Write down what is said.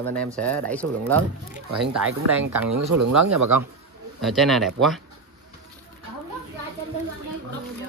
Bên em sẽ đẩy số lượng lớn và hiện tại cũng đang cần những số lượng lớn nha bà con. Trái na đẹp quá.